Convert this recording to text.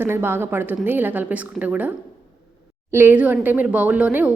అనేది బాగా పడుతుంది ఇలా కలిపేసుకుంటే కూడా. లేదు అంటే మీరు బౌల్లోనే.